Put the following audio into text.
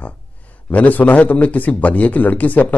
मैंने सुना है तुमने किसी बनिए की लड़की से अपना